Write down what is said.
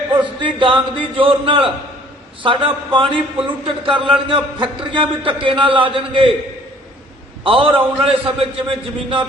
پولیس دی ڈانگ دی زور نال ساڈا پانی پولیوٹڈ کرن والیاں فیکٹریاں وی دھکے نال لا جان گے۔ اور آؤن والے سمیں چ جیویں زمیناں۔